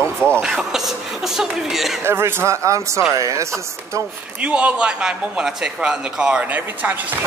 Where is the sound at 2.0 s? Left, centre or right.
Right.